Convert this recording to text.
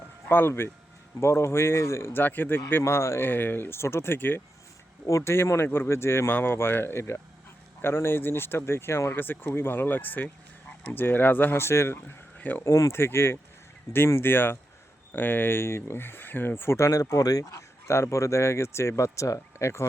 পালবে, বড় হয়ে যাকে দেখবে মা ছোট থেকে ওটাই মনে করবে যে মা বাবা এটা। কারণ এই জিনিসটা দেখে আমার কাছে খুবই ভালো লাগছে যে রাজহাঁসের ওম থেকে ডিম দেয়া, এই ফুটানোর পরে তারপরে দেখা গেছে বাচ্চা এখন।